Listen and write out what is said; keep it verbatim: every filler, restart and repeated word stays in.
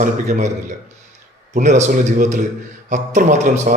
അവസാനിപ്പിക്കുമായിരുന്നില്ല. പുണ്യ റസൂലിന്റെ ജീവിതത്തിൽ അത്രമാത്രം.